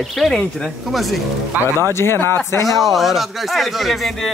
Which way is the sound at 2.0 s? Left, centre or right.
Left.